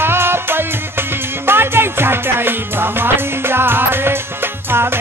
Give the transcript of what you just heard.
पई की। बाटे छटई भमरिया रे।